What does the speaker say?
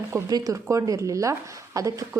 ಕೊಬ್ಬರಿ ತುರ್ಕೊಂಡಿರಲಿಲ್ಲ, ಅದಕ್ಕೆ.